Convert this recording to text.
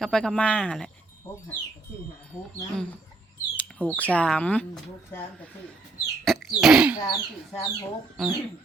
กลับไปกลับมาแหละ 65ก็ซื้อ56นะ 63 63ก็ซื้อ 63ซื้อ36